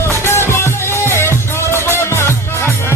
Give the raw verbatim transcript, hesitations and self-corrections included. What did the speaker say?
বলে সর্বনাশা।